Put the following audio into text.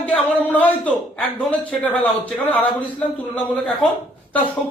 আমার মনে হয় তো এক ধরনের ছেটে ফেলা হচ্ছে, কারণ আরাবুল ইসলাম তুলনামূলক এখন তার শক্তি।